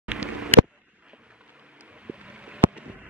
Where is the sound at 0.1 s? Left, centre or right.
Right.